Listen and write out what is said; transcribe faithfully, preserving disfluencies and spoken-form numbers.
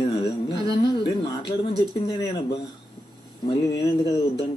నేను అదే అనలే. అదన్నది. నేను మాట్లాడమని చెప్పిందే నేనబ్బా, మళ్ళీ మేమెందుకు అది వద్దంట.